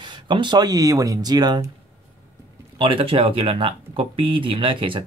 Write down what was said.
咁所以換言之啦，我哋得出一個結論啦，個 B 點咧其實。